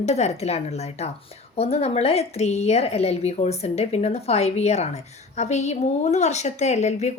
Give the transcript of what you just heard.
തരത്തിലാണുള്ളത് കേട്ടോ. ഒന്ന് നമ്മൾ 3 year LLB course ഉണ്ട്, പിന്നെ ഒന്ന് 5 ഇയർ ആണ്. അപ്പോൾ ഈ 3 വർഷത്തെ LLB.